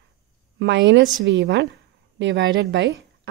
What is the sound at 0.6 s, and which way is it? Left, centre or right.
A woman's voice, right.